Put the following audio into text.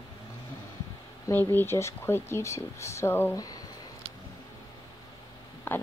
maybe just quit YouTube. So I